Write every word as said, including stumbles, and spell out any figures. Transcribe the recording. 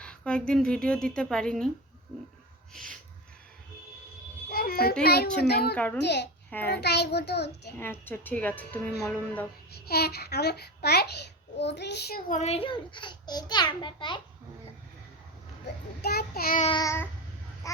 কয়েকদিন ভিডিও দিতে পারিনি, এটাই হচ্ছে মেন কারণ। হ্যাঁ, আচ্ছা ঠিক আছে, তুমি মলম দাও। হ্যাঁ, আমার পায়ে অফিসে কমে, এটা আমার পায়ে। টাটা।